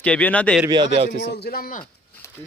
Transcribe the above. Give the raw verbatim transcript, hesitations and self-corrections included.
কে বিয়ে না দে, এর বিয়ে দেওয়া হচ্ছে। ছিলাম না।